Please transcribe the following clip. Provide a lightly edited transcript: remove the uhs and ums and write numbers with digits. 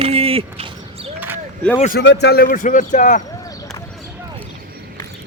লেবুর শুভেচ্ছা, লেবুর শুভেচ্ছা।